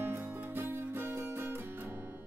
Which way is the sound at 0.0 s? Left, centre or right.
Right.